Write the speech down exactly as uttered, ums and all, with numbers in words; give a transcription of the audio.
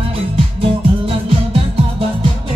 Mo elan lo dan abah.